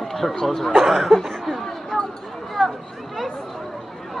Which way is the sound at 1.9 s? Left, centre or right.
Centre.